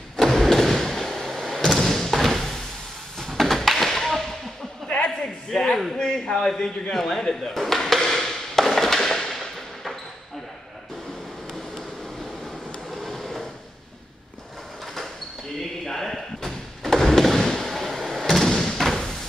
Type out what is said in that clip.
That's exactly how I think you're going to land it, though. I got that. Do you think you got it?